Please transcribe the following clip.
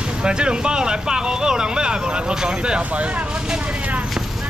来，这两包来150个，有人欲爱无？来头前这。